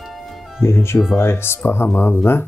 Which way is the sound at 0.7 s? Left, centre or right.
Left.